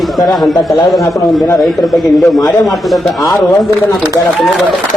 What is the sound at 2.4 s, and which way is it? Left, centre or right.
Speech, left.